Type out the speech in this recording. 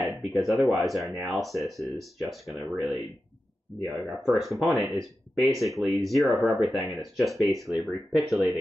Because otherwise our analysis is just going to really, our first component is basically 0 for everything, and it's just basically recapitulating